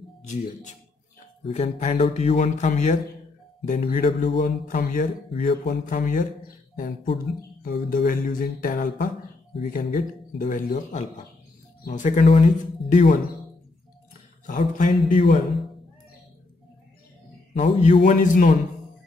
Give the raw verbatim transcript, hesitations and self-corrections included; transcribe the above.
G H. We can find out U one from here, then V W one from here, V F one from here, and put uh, the values in tan alpha. We can get the value of alpha. Now second one is D one. So how to find D one? Now U one is known.